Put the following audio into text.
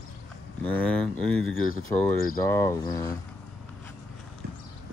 Man, they need to get control of their dog, man.